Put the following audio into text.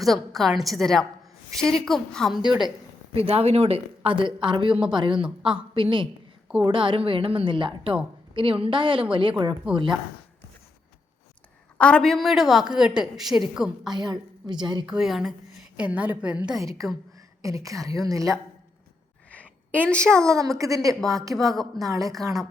അത്ഭുതം കാണിച്ചു തരാം. ശരിക്കും ഹംദയുടെ പിതാവിനോട് അത് അറബിയുമ്മ പറയുന്നു. ആ പിന്നെ കൂടെ ആരും വേണമെന്നില്ല കേട്ടോ, ഇനി ഉണ്ടായാലും വലിയ കുഴപ്പമില്ല. അറബിയമ്മയുടെ വാക്ക് കേട്ട് ശരിക്കും അയാൾ വിചാരിക്കുകയാണ്, എന്നാലിപ്പോൾ എന്തായിരിക്കും എനിക്കറിയുന്നില്ല. ഇൻഷാ അല്ലാ നമുക്കിതിന്റെ ബാക്കി ഭാഗം നാളെ കാണാം.